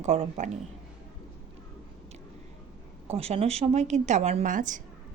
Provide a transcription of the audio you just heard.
গরম পানি। কষানোর সময় কিন্তু আমার মাছ।